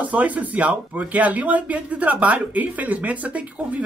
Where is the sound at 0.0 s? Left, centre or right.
Right.